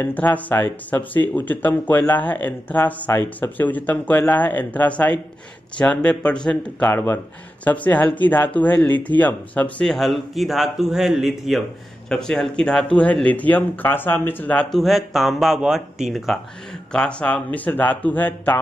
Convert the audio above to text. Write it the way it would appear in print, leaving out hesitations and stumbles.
Anthracite. सबसे उच्चतम कोयला है एंथ्रासाइट। सबसे उच्चतम कोयला है एंथ्रासाइट, 96% कार्बन। सबसे हल्की धातु है लिथियम। सबसे हल्की धातु है लिथियम। सबसे हल्की धातु है लिथियम। कांसा मिश्र धातु है तांबा व टीन का। कांसा मिश्र धातु है।